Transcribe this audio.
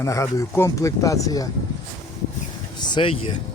Нагадую, комплектація. Все є.